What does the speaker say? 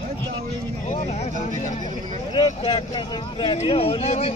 अरे।